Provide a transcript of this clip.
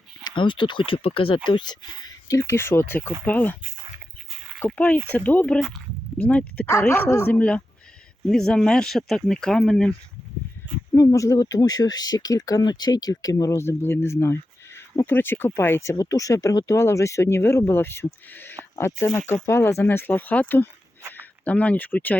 А ось тут хочу показати, ось тільки що це копала. Копається добре, знаєте, така рихла земля, не замерша, так, не каменем. Ну, можливо, тому що ще кілька ночей тільки морози були, не знаю. Ну, коротше, копається, бо ту, що я приготувала, вже сьогодні виробила всю. А це накопала, занесла в хату. Там на ніч включаю.